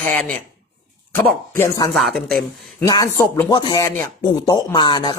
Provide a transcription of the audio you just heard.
ทนเนี่ย เขาบอกเพียรพรรษาเต็มๆงานศพหลวงพ่อแทนเนี่ย ปู่โต๊ะมานะ